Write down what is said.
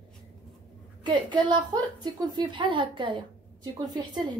كان الآخر تيكون فيه بحال هكايا، تيكون فيه حتى.